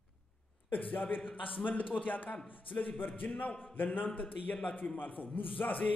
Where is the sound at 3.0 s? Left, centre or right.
Left.